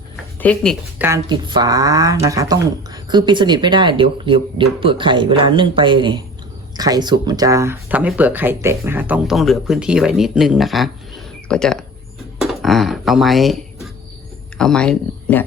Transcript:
เทคนิคการปิดฝานะคะ ต้องคือปิดสนิทไม่ได้เดี๋ยวเปลือกไข่เวลานึ่งไปเนี่ย ไข่สุกมันจะทำให้เปลือกไข่แตกนะคะ ต้องเหลือพื้นที่ไว้นิดนึงนะคะ ก็จะ เอาไม้ เนี่ย